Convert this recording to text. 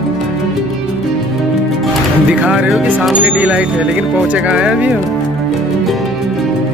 दिखा रहे हो कि सामने डी लाइट है, लेकिन पहुंचे कहाँ हैं अभी हम?